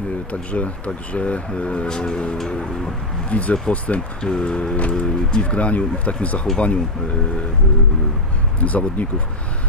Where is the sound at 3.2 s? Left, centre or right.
Left.